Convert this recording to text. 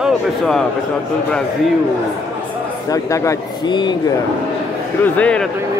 Alô, pessoal de todo o Brasil, pessoal de Taguatinga, Cruzeiro, tô em